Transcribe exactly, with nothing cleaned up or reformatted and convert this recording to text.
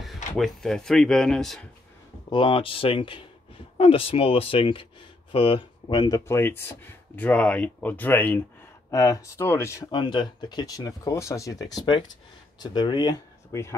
with uh, three burners, large sink and a smaller sink for when the plates dry or drain. Uh, storage under the kitchen, of course, as you'd expect. To the rear we have